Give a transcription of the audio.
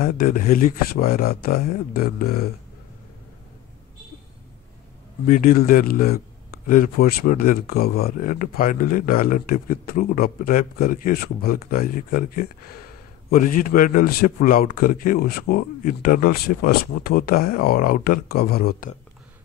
है, then helix wire आता है, then middle, then reinforcement, then cover and finally nylon tape के through rap करके इसको वल्कनाइजिंग करके और रिजिड बैंडल से पुल आउट करके उसको internal shape smooth होता है और आउटर कवर होता है।